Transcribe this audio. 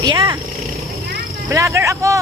Yeah. Vlogger ako.